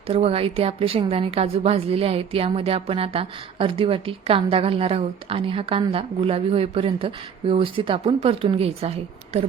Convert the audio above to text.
तर बघा, इथे आपले शेंगदाणे काजू भाजलेले आहेत. यामध्ये आपण आता अर्धी वाटी कांदा घालणार आहोत आणि हा कांदा गुलाबी होईपर्यंत व्यवस्थित आपण परतून घ्यायचा आहे. तर